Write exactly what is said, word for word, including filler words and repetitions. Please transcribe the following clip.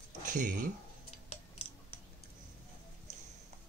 Key.